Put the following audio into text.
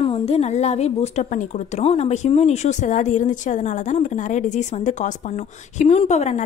வந்து நல்லாவே பூஸ்டப் பண்ணி கொடுத்துரும். நம்ம இம்யூன் இஷ்யூஸ் ஏதாவது இருந்துச்சு, அதனால தான் நமக்கு நிறைய டிசீஸ் வந்து காஸ் பண்ணும். இம்யூன் பவரை.